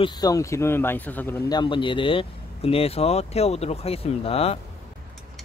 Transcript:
성 기름을 많이 써서 그런데 한번 얘를 분해해서 태워보도록 하겠습니다.